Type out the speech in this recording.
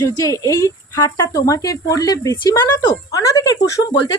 যে এই হারটা তোমাকে পরলে বেশি মানাতো। অন্যদিকে কুসুম বলতে